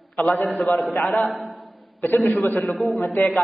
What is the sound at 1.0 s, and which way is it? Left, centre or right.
A man's voice, centre.